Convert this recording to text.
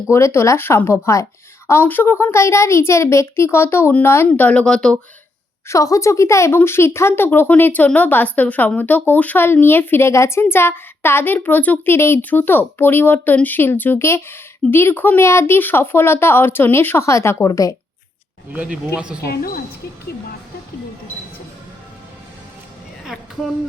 গড়ে তোলা সম্ভব হয়। অংশগ্রহণকারীরা নিজের ব্যক্তিগত উন্নয়ন, দলগত সহযোগিতা এবং সিদ্ধান্ত গ্রহণের জন্য বাস্তবসম্মত কৌশল নিয়ে ফিরে গেছেন, যা তাদের প্রযুক্তির এই দ্রুত পরিবর্তনশীল যুগে দীর্ঘমেয়াদী সফলতা অর্জনে সহায়তা করবে। যদি বোম আসছে সব। কেন আজকে কি বার্তা, কি বলতে চাইছেন? এখন।